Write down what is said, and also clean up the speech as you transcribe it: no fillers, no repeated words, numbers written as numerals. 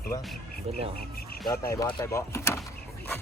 เบิดแล้วครับ เดี๋ยวไต่บอไต่บอ